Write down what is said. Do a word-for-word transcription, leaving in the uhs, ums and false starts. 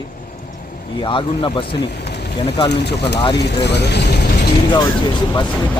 ఈ ఆగున్న బస్సుని వెనకాల నుంచి ఒక లారీ డ్రైవర్ స్పీడ్గా వచ్చేసి బస్సుని.